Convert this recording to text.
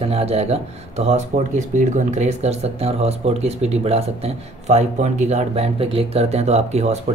आ जाएगा। तो हॉटस्पॉट की स्पीड को इंक्रीज़ कर सकते हैं और हॉटस्पॉट की स्पीड भी बढ़ा सकते हैं। 5 गीगाहर्ट्ज़ बैंड पे क्लिक करते हैं तो आपकी हॉटस्पॉट।